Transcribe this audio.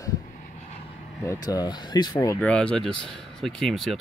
But these four-wheel drives, I just, like, can't even see out.